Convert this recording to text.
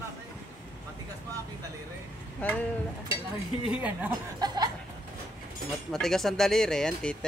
Matigas pa aking daliri. Matigas ang daliri, yan, tita.